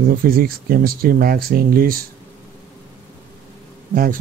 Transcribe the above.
Physics, chemistry, maths, English, maths.